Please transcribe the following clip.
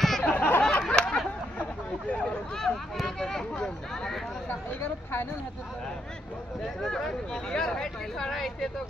Final है तो। Clear है। तो।